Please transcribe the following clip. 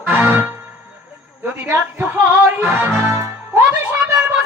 যদি ব্যর্থ হয়, অভিশাপের।